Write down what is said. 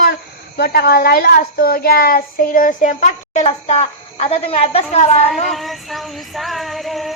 मोठा काळ राहिला असतो, गॅस, सिगरेट, स्वयंपाक केला असता. आता तुम्ही अभ्यास करा बाळांनो. संसार.